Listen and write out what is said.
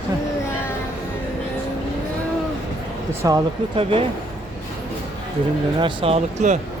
Sağlıklı tabii. Dürüm döner sağlıklı.